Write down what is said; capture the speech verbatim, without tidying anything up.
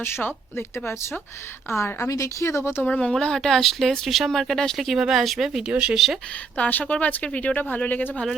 Shop দেখতে পাচ্ছ। আর আমি দেখিয়ে দেবো তোমরা মঙ্গলাহাটে আসলে, শ্রীশ্যাম মার্কেটে আসলে কিভাবে আসবে ভিডিও শেষে। তো আশা করবো আজকের ভিডিওটা ভালো লেগেছে। ভালো।